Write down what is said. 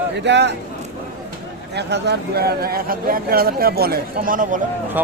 এটা 1000, 2000, 1000, 1500 টাকা বলে, সমানও বলে।